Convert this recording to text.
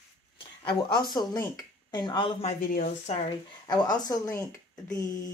I will also link in all of my videos, sorry, I will also link the